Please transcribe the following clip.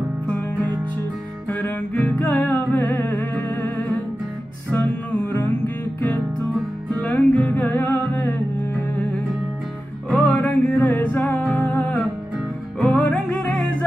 अपने च रंग गया वे, सानू रंग के तू लंघ गया वे। ओ रंग रेजा, ओ रंग रेजा।